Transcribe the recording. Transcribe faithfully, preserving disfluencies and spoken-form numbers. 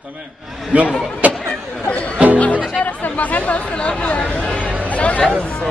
تمام، يلا بقى. مش عارف سمعها لنا.